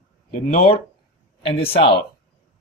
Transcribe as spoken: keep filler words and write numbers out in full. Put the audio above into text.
The North and the South.